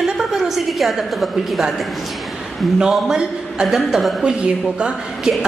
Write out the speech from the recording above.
अल्लाह पर भरोसे की क्या अदम तवक्कुल की बात है? नॉर्मल अदम तवक्कुल ये होगा कि।